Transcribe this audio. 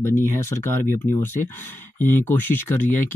बनी है। सरकार भी अपनी ओर से कोशिश कर रही है।